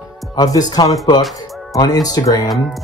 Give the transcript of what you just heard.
of this comic book on Instagram.